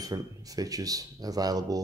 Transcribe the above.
Different features available.